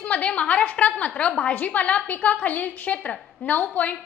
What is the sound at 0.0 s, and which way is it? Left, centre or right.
A woman's voice, left.